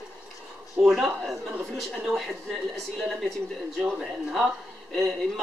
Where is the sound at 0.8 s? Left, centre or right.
Centre.